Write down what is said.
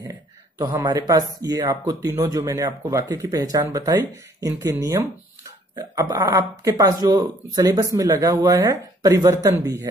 हैं। तो हमारे पास ये आपको तीनों जो मैंने आपको वाक्य की पहचान बताई, इनके नियम। अब आपके पास जो सिलेबस में लगा हुआ है परिवर्तन भी है।